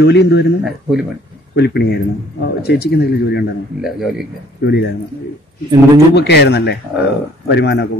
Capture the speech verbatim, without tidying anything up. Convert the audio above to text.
ജോലി എന്തുവായിരുന്നു? കൂലിപ്പണി. കൂലിപ്പണിയായിരുന്നു. ആ, ചേച്ചിക്ക് എന്തെങ്കിലും ജോലി ഉണ്ടായിരുന്നു? ഇല്ല, ജോലിയില്ല. ജോലിയിലായിരുന്നു. യൂട്യൂബൊക്കെ ആയിരുന്നല്ലേ വരുമാനമൊക്കെ?